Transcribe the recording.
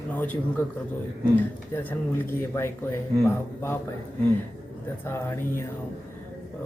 नावाची भूमिका करतोय. त्याला छान मुलगी आहे, बायको आहे, बाप आहे त्याचा आणि.